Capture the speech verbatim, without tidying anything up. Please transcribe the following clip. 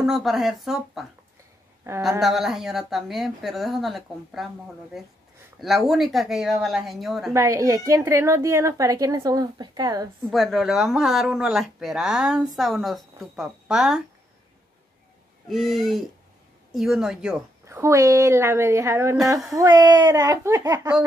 Uno para hacer sopa. Ah. Andaba la señora también, pero de eso no le compramos lo de esto. La única que llevaba la señora. Vaya, y aquí entre nos, díganos para quiénes son esos pescados. Bueno, le vamos a dar uno a la Esperanza, uno a tu papá y, y uno yo. Juela, me dejaron afuera. Con